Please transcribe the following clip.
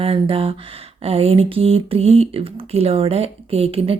എനിക്ക് ഈ 3 കിലോയുടെ കേക്കിന്റെ.